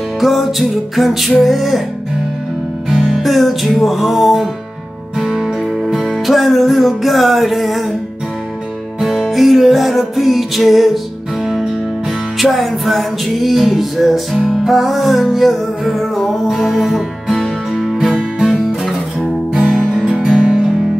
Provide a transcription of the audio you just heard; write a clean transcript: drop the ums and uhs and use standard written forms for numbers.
Go to the country, build you a home, plant a little garden, eat a lot of peaches, try and find Jesus on your own.